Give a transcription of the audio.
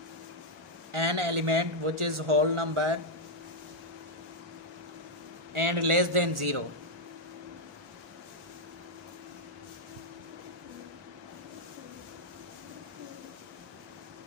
An element which is whole number and less than 0.